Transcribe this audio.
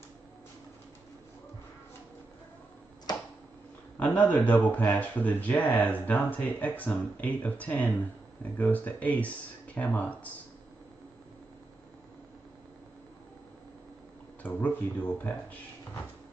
Another double patch for the Jazz, Dante Exum, 8 of 10. That goes to Ace Kamotz. It's a rookie dual patch.